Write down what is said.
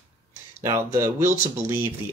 Now, the will to believe, the